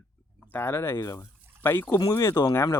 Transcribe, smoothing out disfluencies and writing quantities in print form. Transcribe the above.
ตาแล้วได้แล้วไปอีกลุ่มก็มีตัวงามแล้ว